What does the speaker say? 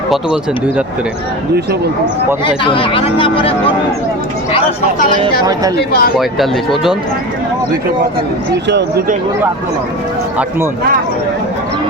কত বলছেন দুই দাঁত করে? 200 বলছি। কত চাইছে উনি? 45। ওজন? 245। 200, দুটো গরু 8 মণ হবে। 8 মণ।